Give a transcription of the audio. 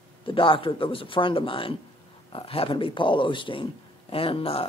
The doctor that was a friend of mine happened to be Paul Osteen, and